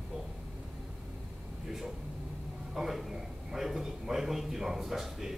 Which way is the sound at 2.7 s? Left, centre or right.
Centre.